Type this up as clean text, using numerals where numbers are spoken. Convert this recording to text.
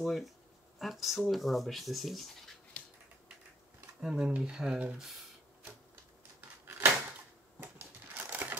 Absolute rubbish this is. And then we have